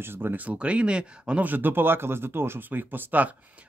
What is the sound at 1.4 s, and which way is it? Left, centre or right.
Speech, right.